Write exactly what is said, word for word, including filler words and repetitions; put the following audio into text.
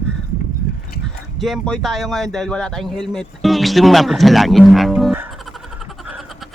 Jempoy tayo ngayon dahil wala tayong helmet. Gusto mo mapunta sa langit, ha?